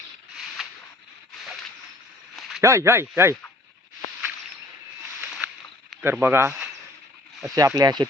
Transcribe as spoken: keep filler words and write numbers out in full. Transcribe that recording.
याय याय याय. तर बघा, असे आपल्या शेत.